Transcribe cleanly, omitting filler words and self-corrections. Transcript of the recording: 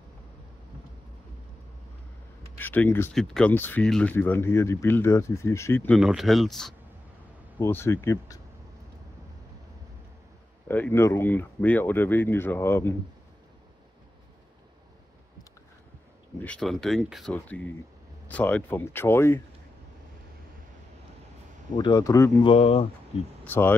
Ich denke, es gibt ganz viele, die werden hier die Bilder, die verschiedenen Hotels, wo es hier gibt, Erinnerungen mehr oder weniger haben. Wenn ich dran denke, so die Zeit vom Joy, wo da drüben war, die Zeit.